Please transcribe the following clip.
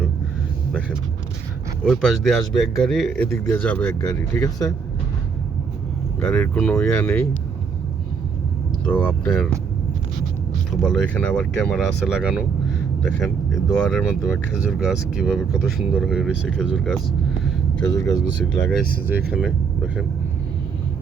দেখেন ওই পাশ দিয়ে আসবে এক গাড়ি, এদিক দিয়ে যাবে এক গাড়ি, ঠিক আছে? গাড়ির কোনো ইয়া নেই। তো আপনার খুব ভালো। এখানে আবার ক্যামেরা আছে লাগানো। দেখেন এই দোয়ারের মাধ্যমে খেজুর গাছ কিভাবে কত সুন্দর হয়ে রয়েছে। খেজুর গাছগুলো লাগাইছে যে এখানে, দেখেন।